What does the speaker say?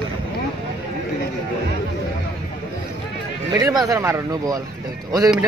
Middle মাথার মারো, no ball. ও।